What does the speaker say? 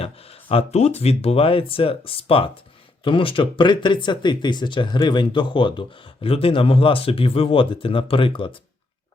А тут відбувається спад. Тому що при 30 тисячах гривень доходу людина могла собі виводити, наприклад,